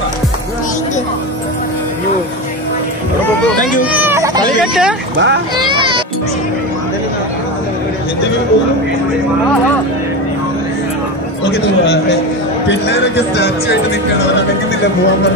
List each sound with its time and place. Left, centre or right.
3.8 s baby cry: centre
4.6 s speech: centre
5.1 s speech: right
5.6 s music: centre
12.6 s speech: left